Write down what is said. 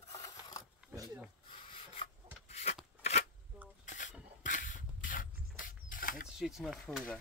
هیچ چیز نخوره.